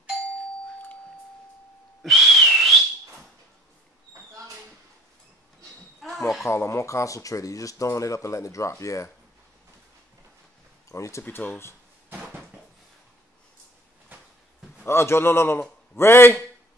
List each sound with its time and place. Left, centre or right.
2.0 s whistling: centre
5.9 s a sound: centre
6.4 s speech: left
10.9 s speech: left
11.2 s a man's voice: left
14.9 s a man's voice: left